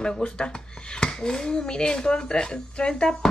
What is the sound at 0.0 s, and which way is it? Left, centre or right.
Speech, left.